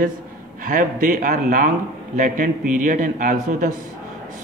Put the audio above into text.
Have they are long latent period and also the.